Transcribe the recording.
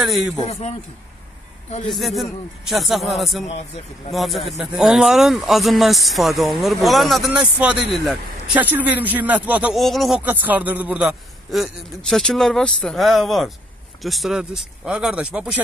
Eyyubov. Prezidentin şəxsi axranasının mühafizə xidmətinin. Onların adından istifadə olunur burada. Onların adından istifadə edirlər. Şəkil vermişik mətbuata, oğlu hoqqa çıxardırdı burada. Şəkillər var sizdə? Hə, var. Göstərərdiniz. Ha qardaş, bax bu.